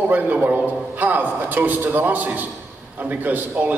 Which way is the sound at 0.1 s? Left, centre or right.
Right.